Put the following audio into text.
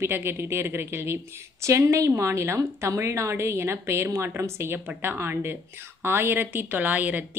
ரிப்பீட்டாக கேட்டுக்கிட்டே இருக்கிற கேள்வி. சென்னை மாநிலம் தமிழ்நாடு என பெயர் மாற்றம் செய்யப்பட்ட ஆண்டு 1900.